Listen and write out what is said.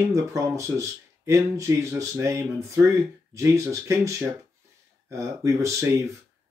The promises in Jesus' name, and through Jesus' kingship, we receive